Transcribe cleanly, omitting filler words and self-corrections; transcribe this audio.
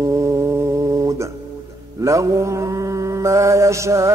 لَهُم مَّا يَشَاءُونَ.